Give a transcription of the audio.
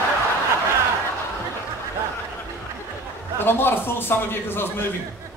But I might have fooled some of you because I was moving.